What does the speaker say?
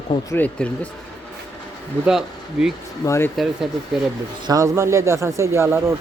Kontrol ettiriniz. Bu da büyük maliyetlere sebep verebilir. Şanzıman ile diferansiyel yağları.